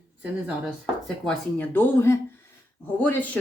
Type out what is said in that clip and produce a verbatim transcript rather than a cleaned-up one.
Це не зараз, це квасіння довге. Говорять, що